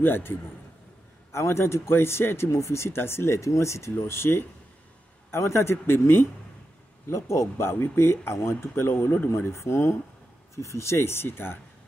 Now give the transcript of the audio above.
Àtegbò. Àwọn tí wọ́n ti kọ iṣẹ́ tí mo fi síta sílẹ̀ tí wọ́n sì ti lọ ṣe. Àwọn tí wọ́n ti pè mí lọ́pọ̀ ọgbà wípé àwọn dúpẹ́ lọ́wọ́ Olódùmarè fún fífi iṣẹ́ yìí síta.